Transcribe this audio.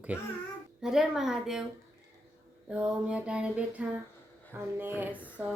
હર હર મહાદેવ. તો અમે અટાણે બેઠા અને.